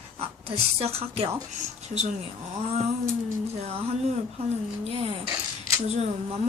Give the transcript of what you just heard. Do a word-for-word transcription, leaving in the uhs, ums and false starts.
아, 다시 시작할게요. 죄송해요. 아, 제가 한눈을 파는 게 요즘 만만.